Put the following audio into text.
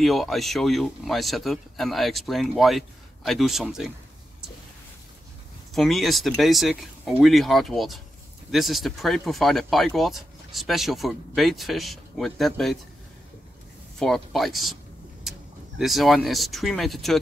Video I show you my setup and I explain why I do something. For me it's the basic, a really hard rod. This is the Prey Provider Pike rod, special for bait fish with deadbait for pikes. This one is 3.30 meters.